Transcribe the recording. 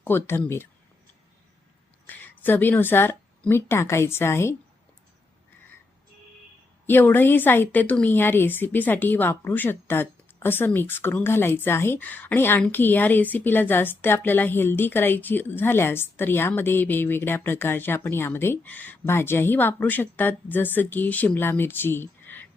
कोथिंबीर, चवीनुसार मीठ टाकायचं आहे. एवढंही साहित्य तुम्ही ह्या रेसिपीसाठी वापरू शकतात. असं मिक्स करून घालायचं आहे. आणि आणखी या रेसिपीला जास्त आपल्याला हेल्दी करायची झाल्यास तर यामध्ये वेगवेगळ्या प्रकारच्या आपण यामध्ये भाज्याही वापरू शकतात, जसं की शिमला मिरची.